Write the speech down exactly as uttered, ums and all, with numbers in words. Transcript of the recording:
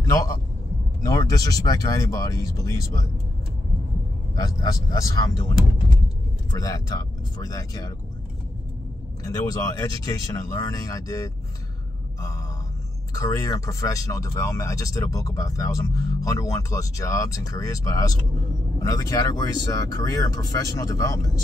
No, no disrespect to anybody's beliefs, but that's, that's, that's how I'm doing it for that topic, for that category. And there was uh, education and learning I did, um, career and professional development. I just did a book about thousand, hundred one plus jobs and careers, but I also, another category is uh, career and professional development.